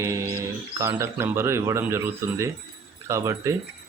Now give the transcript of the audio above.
Contact number ఇవ్వడం జరుగుతుంది. కాబట్టి.